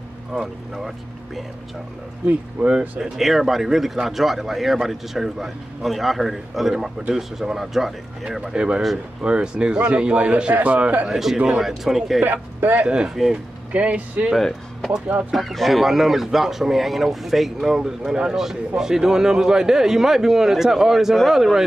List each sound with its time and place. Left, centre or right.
0.3 s speech: centre
2.6 s a man's voice: right
3.0 s a man's voice: centre; by 11.1 s right
11.1 s speech: centre
12.2 s a man's voice: right
12.8 s speech: centre
13.1 s speech: centre
13.7 s a man's voice: right
14.3 s speech: centre